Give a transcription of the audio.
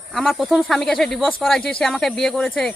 আমার প্রথম স্বামীকে সে ডিভোর্স করাইছে, সে আমাকে বিয়ে করেছে।